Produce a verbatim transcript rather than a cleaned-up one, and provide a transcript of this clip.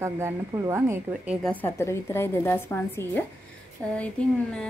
ගන්න පුළුවන්. ඒක ඒ ගස් හතර විතරයි දෙදාස් පන්සීය. ඉතින්.